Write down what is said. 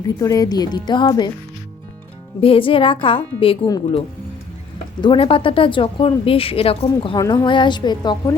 ভিতরে দিয়ে দিতে হবে ভেজে রাখা বেগুনগুলো। ধনেপাতাটা যখন বেশ এরকম ঘন হয়ে আসবে তখন।